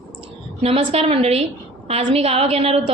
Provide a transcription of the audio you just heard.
नमस्कार मंडळी, आज मी गावात येणार होतो.